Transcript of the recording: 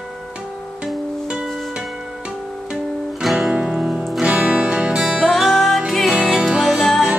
Bakit wala